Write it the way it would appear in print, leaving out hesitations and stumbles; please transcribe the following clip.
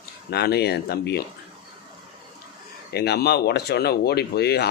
நானும் என் தம்பியும். எங்கள் அம்மா உடச்சோடனே ஓடி போய்.